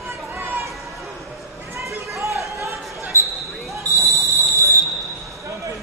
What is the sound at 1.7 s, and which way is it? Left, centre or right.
Basketball bounce, right.